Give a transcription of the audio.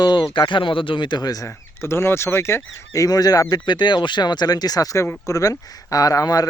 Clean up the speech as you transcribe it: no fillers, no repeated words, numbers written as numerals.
কাঠার মতো জমিতে হয়েছে। তো ধন্যবাদ সবাইকে। এই মরিচের আপডেট পেতে অবশ্যই আমার চ্যানেলটি সাবস্ক্রাইব করবেন আর আমার।